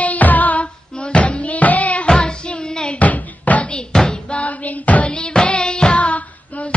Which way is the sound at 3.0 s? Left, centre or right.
Left.